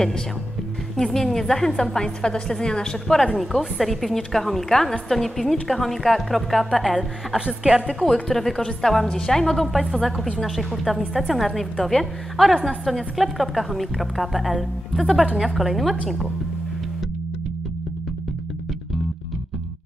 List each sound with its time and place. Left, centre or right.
0.9 s a woman's voice: centre
3.3 s a woman's voice: centre
7.0 s a woman's voice: right
8.0 s a woman's voice: centre
9.7 s a woman's voice: centre